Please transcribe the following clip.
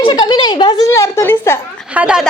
कमी नाही भाजणार तो निसता हा दादा.